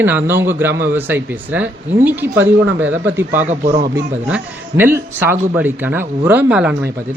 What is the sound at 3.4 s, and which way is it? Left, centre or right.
Speech, right.